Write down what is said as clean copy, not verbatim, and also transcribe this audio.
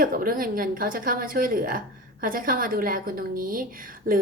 กับเรื่องเงินเงินเขาจะเข้ามาช่วยเหลือ เขาจะเข้ามาดูแลคุณตรงนี้หรือ